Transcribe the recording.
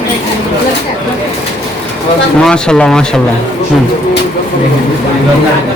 মাশাল্লাহ মাশাল্লাহ।